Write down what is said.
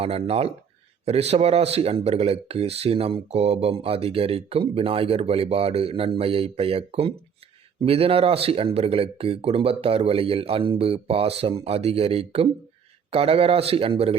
நாள். ரிஷபராசி அன்பர்களுக்கு சினம் கோபம் அதிகரிக்கும். விநாயகர் வழிபாடு நன்மையை பயக்கும். மிதுனராசி அன்பர்களுக்கு குடும்பத்தார் வழியில் அன்பு பாசம் அதிகரிக்கும். கடகராசி அன்பர்கள்.